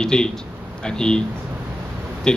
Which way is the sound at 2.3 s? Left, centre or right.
Centre.